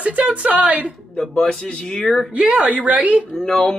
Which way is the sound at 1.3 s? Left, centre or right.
Left.